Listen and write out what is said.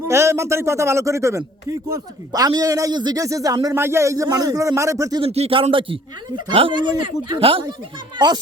এই মাতারি কথা ভালো করে কইবেন। কি করছ কি? আমি এই নাই জিজ্ঞেস যে আপনার মাইয়া এই যে মানুষগুলোর মারে ফেরতে দিন, কি কারণটা কি? হ্যাঁ হ্যাঁ।